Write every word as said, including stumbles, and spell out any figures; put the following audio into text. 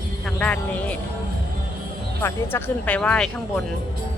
ทางด้านนี้ ก่อนที่จะขึ้นไปไหว้ข้างบน